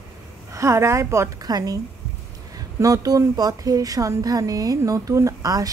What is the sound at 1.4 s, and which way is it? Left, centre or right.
A woman's voice, right.